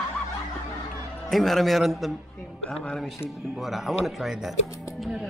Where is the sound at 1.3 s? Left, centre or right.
Centre.